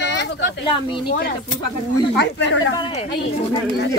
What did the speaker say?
La mini que se puso acá. Ay, pero la... Ay.